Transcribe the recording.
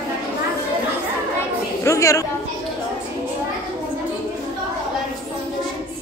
रुक जा, रुक।